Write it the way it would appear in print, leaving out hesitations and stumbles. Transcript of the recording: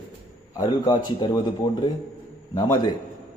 அருள் காட்சி தருவது போன்று நமது.